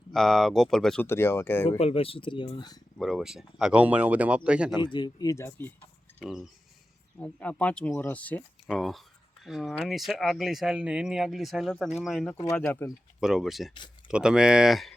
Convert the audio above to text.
આ ગોપાલભાઈ સુતરિયા કે? ગોપાલભાઈ સુતરિયા. બરોબર છે. આ ઘઉંમાં ને એવું બધા આપતા હોય છે ને તમે? એ જ આપીએ. આ પાંચમું વર્ષ છે. આની આગલી સાલ ને એની આગલી સાલ હતા ને એમાં એ નકરું આજ આપેલું. બરોબર છે. તો તમે